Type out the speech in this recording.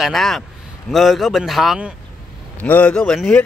Người có bệnh thận, người có bệnh huyết.